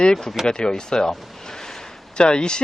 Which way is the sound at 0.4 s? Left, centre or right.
Left.